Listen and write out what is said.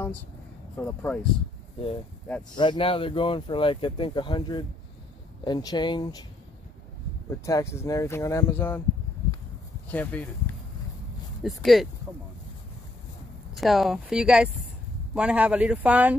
For the price. Yeah. That's right now they're going for like I think 100 and change with taxes and everything on Amazon. Can't beat it. It's good. Come on. So if you guys want to have a little fun.